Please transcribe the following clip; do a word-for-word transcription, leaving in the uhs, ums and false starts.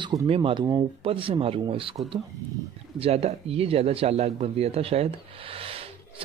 इसको मैं मारूंगा, ऊपर से मारूंगा इसको। तो ज़्यादा ये ज़्यादा चालाक बन गया था शायद।